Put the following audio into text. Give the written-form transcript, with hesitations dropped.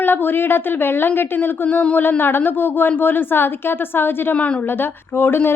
പുരയിടത്തിൽ വെള്ളം കെട്ടി നിൽക്കുന്നത് മൂലം നടന്നു പോകുവാൻ പോലും സാധിക്കാത്ത സാഹചര്യമാണുള്ളത്. റോഡ്.